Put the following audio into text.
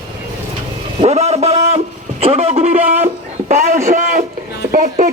গোদারপাড়া, ছোট কুমিরা, পালসা প্রত্যেক।